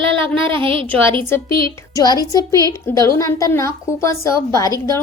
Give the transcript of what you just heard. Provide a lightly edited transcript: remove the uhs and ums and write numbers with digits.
लागणार आहे ज्वारीचं पीठ. ज्वारीचं पीठ दळून आणताना खूप असं बारीक दळून.